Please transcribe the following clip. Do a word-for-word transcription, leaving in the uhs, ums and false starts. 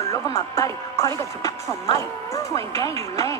All over my body, Cardi got your bitch on Molly. You ain't gang, you lame.